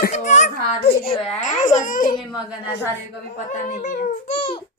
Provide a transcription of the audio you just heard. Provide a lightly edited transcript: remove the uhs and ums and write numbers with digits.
और धारवी जो है मस्ती में मगन है, धारवी को भी पता नहीं है।